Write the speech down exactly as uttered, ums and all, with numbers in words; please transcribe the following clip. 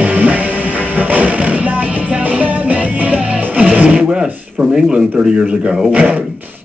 The U S from England thirty years ago.